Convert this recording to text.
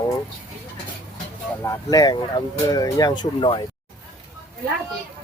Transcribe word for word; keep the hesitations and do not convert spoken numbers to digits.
ตลาดแรงอำเภอย่างชุมหน่อย